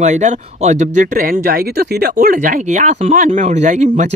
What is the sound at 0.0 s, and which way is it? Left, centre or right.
Speech, right.